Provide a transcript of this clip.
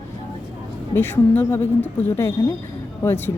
বেশ সুন্দরভাবে কিন্তু পুজোটা এখানে হয়েছিল।